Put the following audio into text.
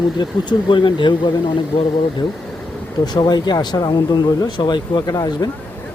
সমুদ্রে প্রচুর পরিমাণ ঢেউ পাবেন, অনেক বড় বড় ঢেউ। তো সবাইকে আসার আমন্ত্রণ রইল, সবাই কুয়াকাটা আসবেন।